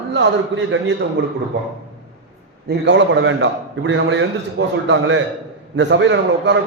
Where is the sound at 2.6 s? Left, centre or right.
Right.